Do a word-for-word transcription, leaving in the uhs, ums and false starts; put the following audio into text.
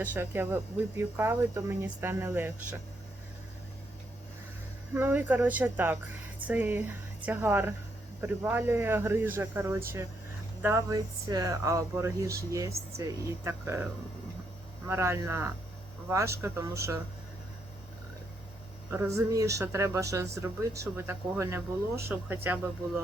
Що як я ви- вип'ю кави, то мені стане легше. Ну і, коротше, так, цей тягар привалює, грижа, коротше, давить, а борги ж є, і так е, морально важко, тому що розумію, що треба щось зробити, щоб такого не було, щоб хоча б було.